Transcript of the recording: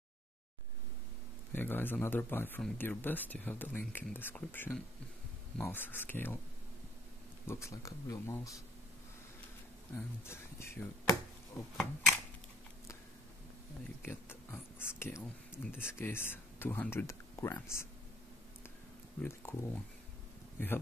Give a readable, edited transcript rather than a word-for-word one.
Hey guys, another buy from GearBest. You have the link in description. Mouse scale, looks like a real mouse. And if you open, you get a scale, in this case 200 grams. Really cool. You have